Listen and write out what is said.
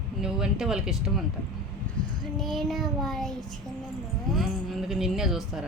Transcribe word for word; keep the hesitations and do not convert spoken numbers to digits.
నువ్వంటే వాళ్ళకి ఇష్టం అంట. నేను వాళ్ళ ఇష్టమమ్మా. ఉమ్, అందుకే నిన్నే చూస్తారు.